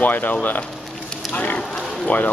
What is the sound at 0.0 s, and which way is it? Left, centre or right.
Speech, left.